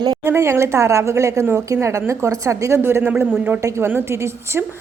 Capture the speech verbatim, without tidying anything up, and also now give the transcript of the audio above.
അങ്ങനെ ഞങ്ങൾ താറാവുകളെയൊക്കെ നോക്കി നടന്ന് കുറച്ചധികം ദൂരം നമ്മൾ മുന്നോട്ടേക്ക് വന്നു. തിരിച്ചും.